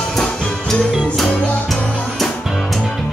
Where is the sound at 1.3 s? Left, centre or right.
Left.